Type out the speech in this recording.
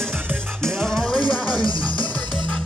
เหงื่อออกหรือยัง